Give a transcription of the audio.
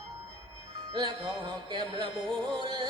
และขอหอมแก้มละมุน